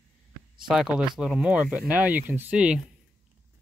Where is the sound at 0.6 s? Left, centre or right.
Centre.